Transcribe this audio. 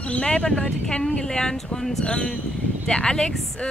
In Melbourne Leute kennengelernt und der Alex,